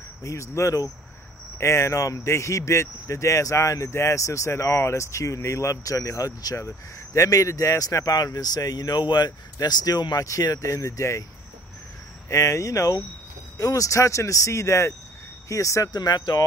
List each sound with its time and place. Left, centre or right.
0.2 s speech: left
1.6 s speech: left
7.2 s speech: left
12.3 s speech: left